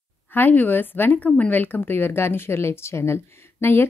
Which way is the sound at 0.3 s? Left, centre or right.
Left.